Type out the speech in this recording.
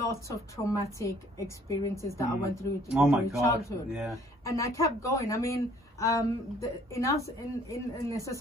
Lots of traumatic experiences that I went through Oh my God, childhood. Yeah. And I kept going. I mean, in